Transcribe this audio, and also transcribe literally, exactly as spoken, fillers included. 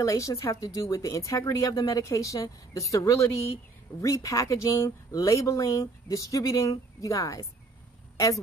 Regulations have to do with the integrity of the medication, the sterility, repackaging, labeling, distributing, you guys, as